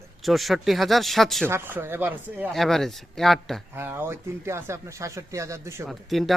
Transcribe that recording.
64,700। 700 এবার। অ্যাভারেজ এই আটটা। হ্যাঁ, ওই তিনটে আছে আপনার 67,200 করে। তিনটা।